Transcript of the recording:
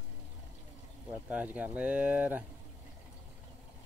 Boa tarde, galera.